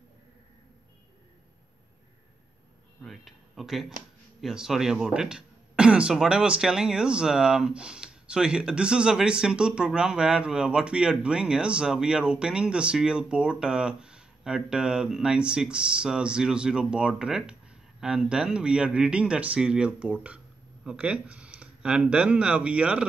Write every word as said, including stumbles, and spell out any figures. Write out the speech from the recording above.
Right, okay, yeah, sorry about it. So what I was telling is, um, so this is a very simple program where uh, what we are doing is uh, we are opening the serial port uh, at uh, nine six zero zero baud rate, and then we are reading that serial port, okay, and then uh, we are